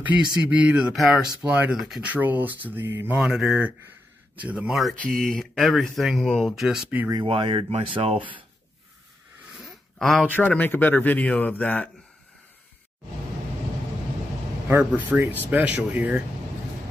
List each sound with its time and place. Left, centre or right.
0.0 s speech: centre
0.9 s speech: centre
2.0 s speech: centre
3.2 s speech: centre
4.4 s speech: centre
4.6 s speech: centre
4.9 s speech: centre
5.2 s speech: centre
7.3 s speech: right
9.5 s a sound: centre
10.2 s speech: centre
14.7 s speech: right